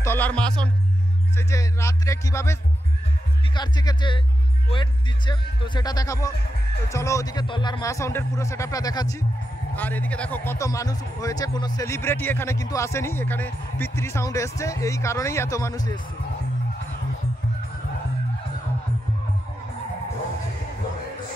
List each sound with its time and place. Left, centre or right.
0.0 s music: centre
1.3 s speech: centre